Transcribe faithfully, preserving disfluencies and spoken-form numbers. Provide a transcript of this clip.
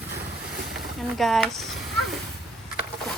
Yan guys.